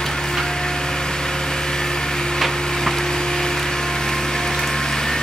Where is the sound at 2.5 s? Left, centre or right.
Centre.